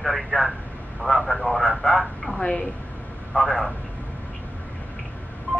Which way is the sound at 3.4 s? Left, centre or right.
Centre.